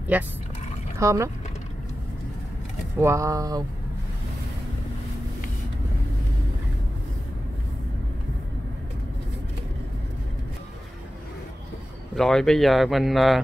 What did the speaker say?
Yes, thơm lắm. Wow. Rồi bây giờ mình.